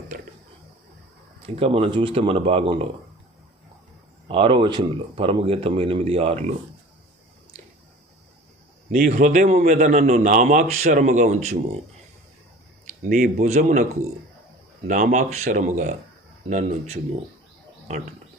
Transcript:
ఇంకా మనం చూస్తే మన భాగంలో 6వ వచనంలో పరమగీతం 8:6లో, నీ హృదయము మీద నన్ను నామాక్షరముగా ఉంచుము, నీ భుజమునకు నామాక్షరముగా నన్ను ఉంచుము అంటున్నాడు.